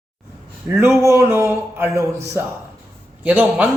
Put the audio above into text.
லுவோனோ அலோன்சா. ஏதோ.